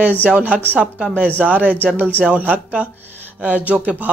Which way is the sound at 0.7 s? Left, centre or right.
Right.